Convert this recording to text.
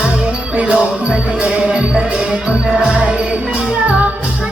ไปหลงเสน่ห์พระเอกคนไหน ไปหลงเส